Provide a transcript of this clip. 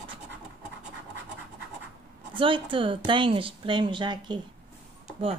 18, tenho os prémios já aqui. Boa.